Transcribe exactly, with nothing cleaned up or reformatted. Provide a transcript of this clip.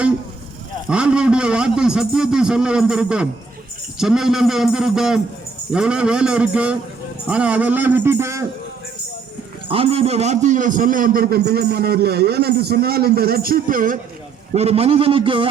ஆண்டவருடைய வார்த்தை சத்தியத்தை சொல்ல வந்திருக்கோம். சென்னையிலிருந்து வந்திருக்கோம். எவ்வளவு வேலை இருக்கு, ஆனா அதெல்லாம் விட்டுட்டு ஆண்டவருடைய வார்த்தைகளை சொல்ல வந்திருக்கோம் பிரியமானவர்களே. ஏனென்று சொன்னால், இந்த ரட்சிப்பு ஒரு மனிதனுக்கு.